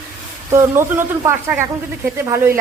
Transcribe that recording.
তো নতুন নতুন পাট শাক এখন কিন্তু খেতে ভালোই।